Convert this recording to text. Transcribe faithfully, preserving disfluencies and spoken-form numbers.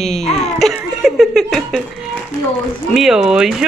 Miojo. Miojo.